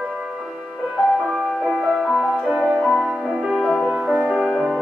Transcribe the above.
(no speech)